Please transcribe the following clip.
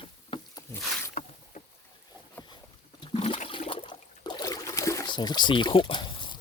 ใส่สัก 4 คุ